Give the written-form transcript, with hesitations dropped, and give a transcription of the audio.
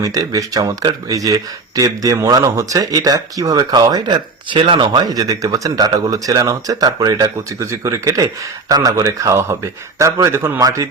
জমিতে বেশ চমৎকার এই যে টেপ দিয়ে মোড়ানো হচ্ছে। এটা কিভাবে খাওয়া হয়, এটা ছেলানো হয়, এই যে দেখতে পাচ্ছেন ডাটাগুলো ছেলানো হচ্ছে, তারপরে এটা কুচি কুচি করে কেটে রান্না করে খাওয়া হবে। তারপরে দেখুন মাটি।